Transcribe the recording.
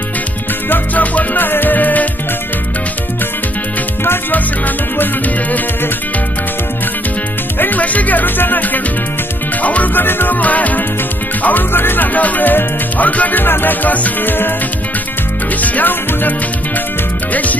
Dr. Ogbonna ee, Mmadụ si na nnukwu olu enyi mechi ga-erute na nke m, ọ bụrụgodị na Ụmụahịa, ọ bụrụgodị na Norway, ọ bụrụgodị na Lagos, echi ahụ m echi.